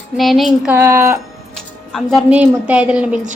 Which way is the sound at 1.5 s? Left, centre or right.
Centre.